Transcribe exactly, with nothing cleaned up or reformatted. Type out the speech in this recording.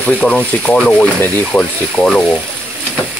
Fui con un psicólogo y me dijo el psicólogo.